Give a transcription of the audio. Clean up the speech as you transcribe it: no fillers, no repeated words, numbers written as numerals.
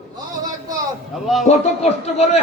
কত কষ্ট করে।